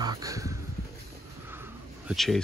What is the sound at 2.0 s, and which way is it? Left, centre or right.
Speech, centre.